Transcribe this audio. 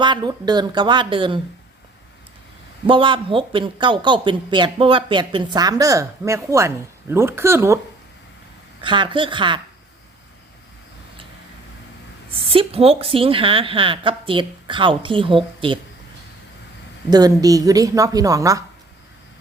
ว่าหลุดเดินก็ว่าเดิน บ่ว่า6เป็น9 9เป็น8บ่ว่า8เป็น3เด้อแม่ครัวนี่หลุดคือหลุด ขาดคือขาด16สิงหา5กับ7เข้าที่67เดินดีอยู่ดิเนาะพี่น้องเนาะ